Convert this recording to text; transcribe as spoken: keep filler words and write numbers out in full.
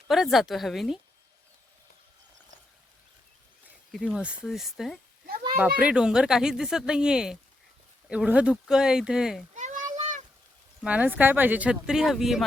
परत जातोय हवेनी. किती मस्त दिसतंय. बापरे, डोंगर काहीच दिसत नाहीये, एवढं धुक्क आहे इथे. मानस, काय पाहिजे? छत्री हवी आहे.